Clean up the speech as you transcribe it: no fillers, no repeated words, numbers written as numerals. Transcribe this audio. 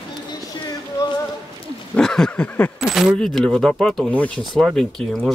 Мы видели водопад, он очень слабенький. Может